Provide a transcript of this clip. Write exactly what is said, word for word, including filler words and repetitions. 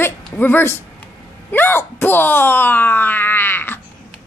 Wait, reverse. No!